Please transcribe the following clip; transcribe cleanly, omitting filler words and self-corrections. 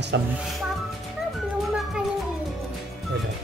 Asam. Papa belum makan yang ini. Udah.